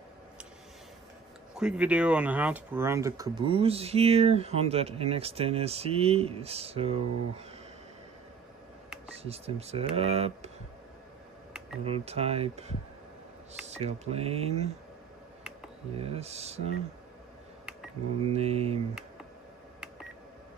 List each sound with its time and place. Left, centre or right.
1.5 s speech: centre
9.2 s speech: centre
11.8 s speech: centre
16.0 s speech: centre
18.3 s speech: centre